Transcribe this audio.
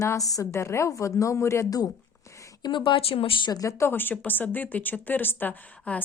Нас дерев в одному ряду. І ми бачимо, що для того, щоб посадити 400